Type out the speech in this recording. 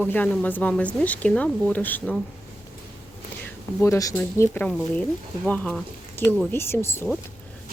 Поглянемо з вами знижки на борошно. Борошно Дніпромлин, вага кіло 800.